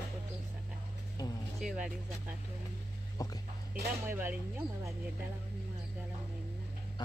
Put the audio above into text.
Kutuusa kati. Kyebaliza Katonda. Era mwebale nnyo, mwebalire ddala kumwagala mwenna.